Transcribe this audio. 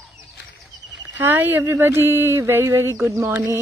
Hi everybody, very very good morning.